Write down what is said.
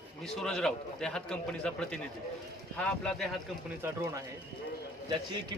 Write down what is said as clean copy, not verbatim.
मी सूरज राऊत, देहात कंपनीचा प्रतिनिधी. हा आपला देहात कंपनीचा ड्रोन आहे, ज्याची.